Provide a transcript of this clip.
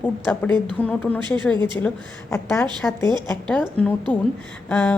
তারপরে ধুনো টুনো শেষ হয়ে গেছিলো, আর তার সাথে একটা নতুন।